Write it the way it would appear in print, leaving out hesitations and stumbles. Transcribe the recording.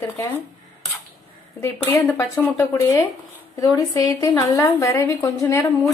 இருக்கேன். இது இப்படியே அந்த பச்சை முட்டை கூடயே இதோடு சேர்த்து நல்லா விரவி கொஞ்ச நேரம் மூடி.